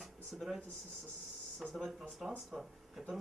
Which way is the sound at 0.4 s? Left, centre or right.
Centre.